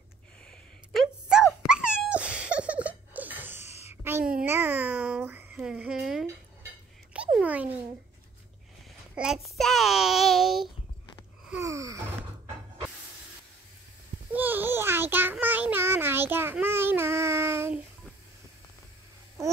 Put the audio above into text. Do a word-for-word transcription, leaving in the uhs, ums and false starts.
It's so funny. I know. Mm-hmm. Good morning. Let's say. Yay, I got mine on. I got mine on.